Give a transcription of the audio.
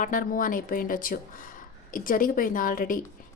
Partner move on అయిపోయి ఉండొచ్చు. ఇది జరిగిపోయింది ఆల్రెడీ.